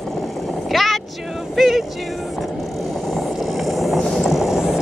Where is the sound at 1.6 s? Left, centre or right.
Centre.